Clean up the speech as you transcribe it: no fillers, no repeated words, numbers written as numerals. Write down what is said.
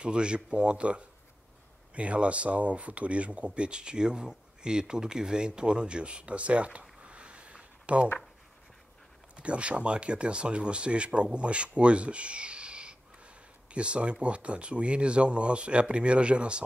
Estudos de ponta em relação ao futurismo competitivo e tudo que vem em torno disso, tá certo? Então, quero chamar aqui a atenção de vocês para algumas coisas que são importantes. O INES é a primeira geração.